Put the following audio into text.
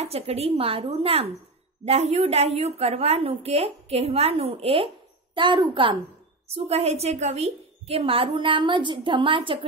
ચકડી મારું નામ, ડાહ્યું ડાહ્યું કરવાનું કે કહેવાનું એ તારું કામ. શું કહે છે કવિ? કે મારું નામ જ ધમાચકડી.